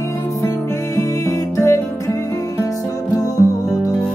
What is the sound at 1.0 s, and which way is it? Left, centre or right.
Music, left.